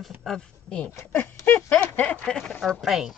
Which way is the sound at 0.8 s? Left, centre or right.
Left.